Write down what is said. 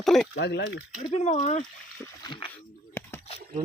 లాగు లాగు. పడిపోయింది మావా.